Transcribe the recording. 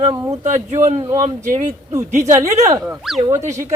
હું તો જો આમ જેવી દૂધી ચાલી ને એવો તો શીખર.